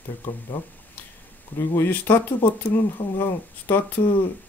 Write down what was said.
될 겁니다. 그리고 이 스타트 버튼은 항상 스타트.